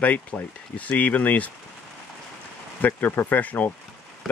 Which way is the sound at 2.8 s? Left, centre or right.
Left.